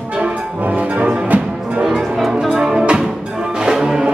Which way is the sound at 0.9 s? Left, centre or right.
Right.